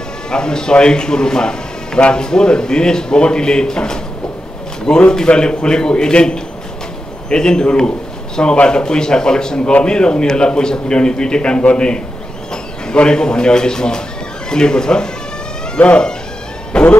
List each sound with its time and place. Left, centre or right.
0.3 s a man's voice: left
15.8 s speech: left
16.7 s vehicle: left